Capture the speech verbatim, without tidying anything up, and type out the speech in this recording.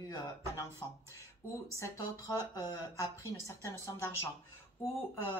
Eu un enfant, ou cet autre euh, a pris une certaine somme d'argent, ou euh,